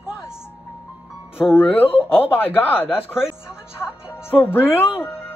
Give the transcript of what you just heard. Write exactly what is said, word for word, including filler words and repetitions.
Was. For real? Oh my god, that's crazy. So much happened. For real?